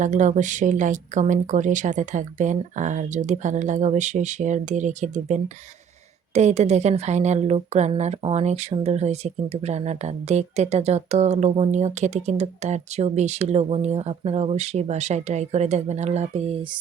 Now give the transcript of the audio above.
লাগলে অবশ্যই like comment করে সাথে থাকবেন, আর যদি ভালো লাগে অবশ্যই শেয়ার দিয়ে রেখে দিবেন। তো এই তো দেখেন ফাইনাল লুক রান্নার, অনেক সুন্দর হয়েছে কিন্তু রান্নাটা। দেখতে এটা যত লোভনীয়, খেতে কিন্তু তার চেয়েও বেশি লোভনীয়। আপনারা অবশ্যই বাসায় ট্রাই করে দেখবেন। আল্লাহ হাফিজ।